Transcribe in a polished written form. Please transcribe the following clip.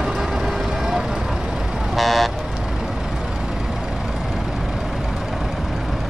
(no speech)